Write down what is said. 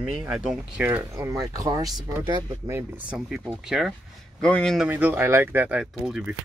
Me, I don't care on my cars about that, but maybe some people care. Going in the middle, I like that. I told you before.